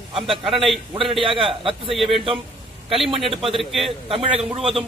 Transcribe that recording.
அந்த கடனை உடனடியாக ரத்து செய்ய வேண்டும். களிமண் எடுப்பதற்கு தமிழகம் முழுவதும்.